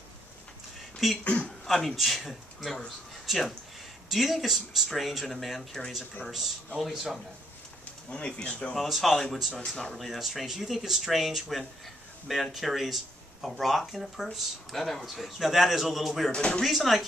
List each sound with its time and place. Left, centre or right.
1.2 s speech: left
1.7 s speech: centre
6.8 s speech: centre
8.1 s speech: centre
8.7 s speech: centre
9.1 s speech: centre
9.9 s speech: centre
16.3 s speech: centre
16.6 s speech: centre